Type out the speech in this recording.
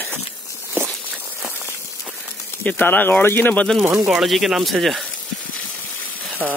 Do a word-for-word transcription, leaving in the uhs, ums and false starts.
ये तारा गौड़ जी ने मदन मोहन गौड़ जी के नाम से जो।